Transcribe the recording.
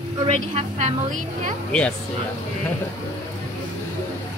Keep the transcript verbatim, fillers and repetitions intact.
Already have family in here? Yes, yeah.